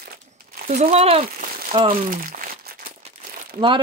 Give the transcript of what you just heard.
There's a lot of